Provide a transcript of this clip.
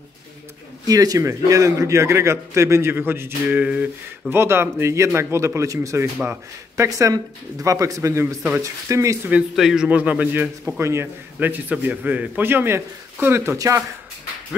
I lecimy. Jeden, drugi agregat. Tutaj będzie wychodzić woda. Jednak wodę polecimy sobie chyba peksem. Dwa peksy będziemy wystawiać w tym miejscu, więc tutaj już można będzie spokojnie lecieć sobie w poziomie. Koryto ciach.